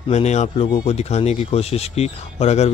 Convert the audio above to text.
मैंने आप लोगों को दिखाने की कोशिश की। और अगर।